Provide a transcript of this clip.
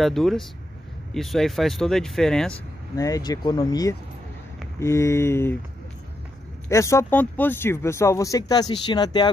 Isso aí faz toda a diferença, né, de economia. E é só ponto positivo, pessoal. Você que está assistindo até